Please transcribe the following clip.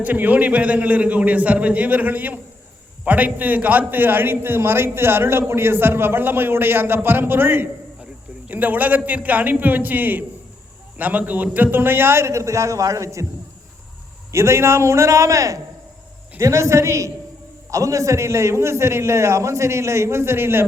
யோனி பேதங்கள் இருக்கக்கூடிய சர்வ ஜீவர்களையும் படைத்து காத்து அழித்து மறைத்து அருளக்கூடிய சர்வ வல்லமையுடைய அந்த பரம்பொருள் இந்த உலகத்திற்கு அனுப்பி வச்சு நமக்கு உற்ற துணையா இருக்கிறதுக்காக வாழ வச்சிருக்கு. இதை நாம் உணராம தினசரி அவங்க சரியில்லை, இவங்க சரியில்லை, அவன் சரியில்லை, இவன் சரியில்லை.